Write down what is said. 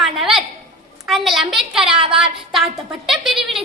அண்ணல் அம்பேத்கர் ஆவார். தாழ்த்தப்பட்ட பிரிவினை.